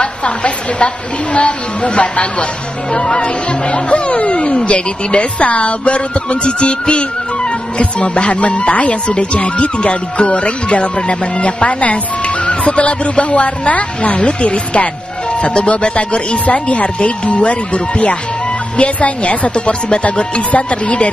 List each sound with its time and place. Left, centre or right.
0.0 s a woman's voice: left
2.9 s speech: left
3.9 s a woman's voice: left
9.0 s a woman's voice: left